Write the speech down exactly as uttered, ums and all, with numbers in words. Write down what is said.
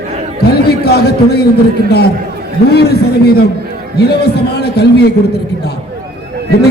கல்விக்காக துணை இருந்திருக்கின்றார். நூறு சதவீதம் இலவசமான கல்வியை கொடுத்திருக்கின்றார்.